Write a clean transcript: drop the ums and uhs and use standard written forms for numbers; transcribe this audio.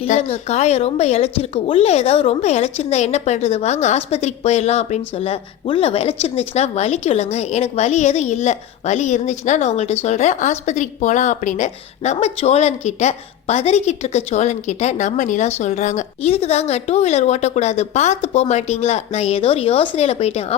இல்லைங்க காயை ரொம்ப இழைச்சிருக்கு, உள்ள ஏதாவது ரொம்ப இழைச்சிருந்தா என்ன பண்ணுறது, வாங்க ஆஸ்பத்திரிக்கு போயிடலாம் அப்படின்னு சொல்ல, உள்ள இழைச்சிருந்துச்சுன்னா வலிக்கும் இல்லைங்க, எனக்கு வலி எதுவும் இல்லை, வலி இருந்துச்சுன்னா நான் உங்கள்கிட்ட சொல்கிறேன், ஆஸ்பத்திரிக்கு போகலாம் அப்படின்னு நம்ம சோழன் கிட்ட, பதறிக்கிட்டு இருக்க சோழன் கிட்ட நம்ம நிலா சொல்கிறாங்க. இதுக்கு தாங்க டூ வீலர் ஓட்டக்கூடாது, பார்த்து போக மாட்டீங்களா, நான் ஏதோ ஒரு யோசனையில் போயிட்டேன்.